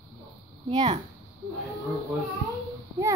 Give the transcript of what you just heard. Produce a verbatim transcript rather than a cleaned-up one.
No. Yeah. I, where was it? Yeah.